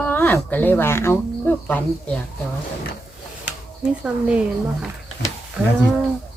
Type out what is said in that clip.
ก็เลยว่า เอาคือฝันแปลกแต่ว่าซั่น มีส่ำนี้แม่นบ่ค่ะ เดี๋ยวสิ